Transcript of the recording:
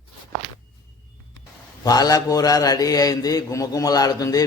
పాలకూర రెడీ అయింది, గుమగుమలాడుతుంది.